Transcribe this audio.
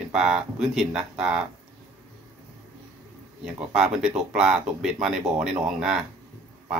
เป็นปลาพื้นถิ่นนะ ตา อิหยังก็ปลาเพิ่นไปตกปลาตกเบ็ดมาในบ่อในหนองนะ ปล